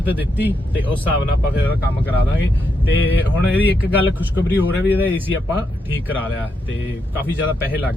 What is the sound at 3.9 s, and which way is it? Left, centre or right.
Speech, centre.